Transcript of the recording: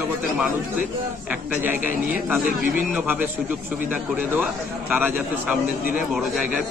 জগতের মানুষদের একটা জায়গায় নিয়ে তাদের বিভিন্নভাবে সুযোগ সুবিধা করে দেওয়া, তারা যাতে সামনের দিনে বড় জায়গায়।